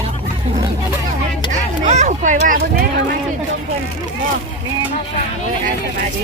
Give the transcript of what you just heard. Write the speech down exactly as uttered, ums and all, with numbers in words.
อ้าวข่อยว่าเพิ่นแม่มาชื่นชมเพิ่นบ่แม่นโอ้ยสบายดี.